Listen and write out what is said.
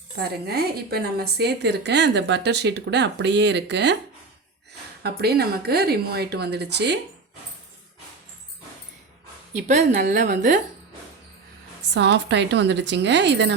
பாருங்கள், இப்போ நம்ம சேர்த்துருக்க அந்த பட்டர் ஷீட் கூட அப்படியே இருக்குது. அப்படியே நமக்கு ரிமூவ் ஆகிட்டு வந்துடுச்சு. இப்போ நல்லா வந்து சாஃப்ட் ஆகிட்டு வந்துடுச்சுங்க. இதை நம்ம